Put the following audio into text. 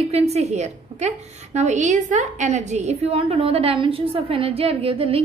Frequency here. Okay, now E is the energy. If you want to know the dimensions of energy, I'll give the link.